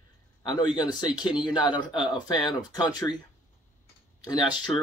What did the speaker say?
I know you're going to say, Kenny, you're not a fan of country, and that's true.